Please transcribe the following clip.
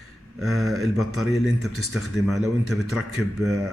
البطارية اللي انت بتستخدمها. لو انت بتركب.